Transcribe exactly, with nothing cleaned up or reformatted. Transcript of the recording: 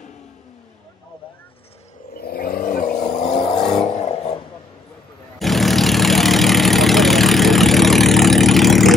(no speech)